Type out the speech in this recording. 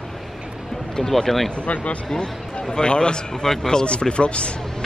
Kom tilbake, Henning. Hvorfor har jeg ikke på sko? Hvorfor har jeg ikke på sko? Kalles flipflops.